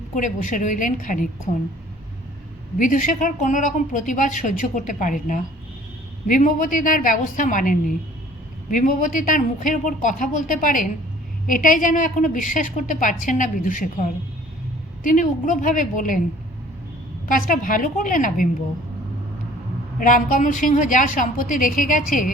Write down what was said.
করে বসে রইলেন খানিকক্ষণ। বিধুশেখর কোনো রকম প্রতিবাদ সহ্য করতে পারেন না। বিম্ববতী তাঁর ব্যবস্থা মানেননি। বিম্ববতী তার মুখের ওপর কথা বলতে পারেন, এটাই যেন এখনো বিশ্বাস করতে পারছেন না বিধুশেখর। তিনি উগ্রভাবে বলেন, কাজটা ভালো করলে না বিম্ব। রামকমল সিংহ যা সম্পত্তি রেখে গেছে।